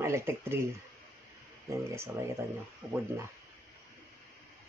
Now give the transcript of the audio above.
Electric drill. Yan guys, so makikita nyo, ubod na.